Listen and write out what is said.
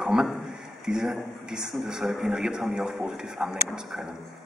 Kommen, diese Wissen, das wir generiert haben, hier auch positiv anwenden zu können.